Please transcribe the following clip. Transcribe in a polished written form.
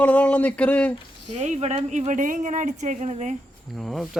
കളറാണല്ലോ നിക്കറ്. ഇവിടെ ഇവിടെ ഇങ്ങനെ അടിച്ചേക്കണത്.